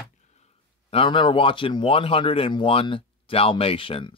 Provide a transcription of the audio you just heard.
And I remember watching 101 Dalmatians.